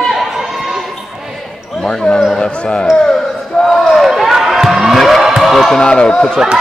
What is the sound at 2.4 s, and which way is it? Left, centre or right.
Speech, left.